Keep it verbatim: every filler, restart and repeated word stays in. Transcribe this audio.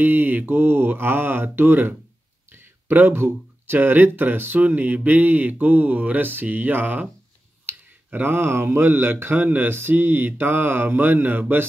को आतुर, प्रभु चरित्र सुनिबे को रसिया। राम लखन सीता मन बस।